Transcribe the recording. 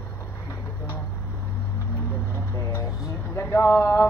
Gitu. Udah deh. Nih, udah dong.